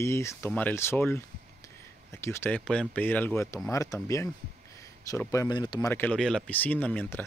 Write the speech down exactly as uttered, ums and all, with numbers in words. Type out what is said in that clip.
Tomar el sol. Aquí ustedes pueden pedir algo de tomar también. Solo pueden venir a tomar aquí a la orilla de la piscina mientras